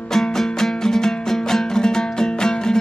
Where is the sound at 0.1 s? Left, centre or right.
Centre.